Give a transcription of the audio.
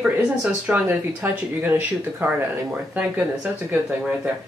Isn't so strong that if you touch it, you're going to shoot the card out anymore. Thank goodness. That's a good thing right there.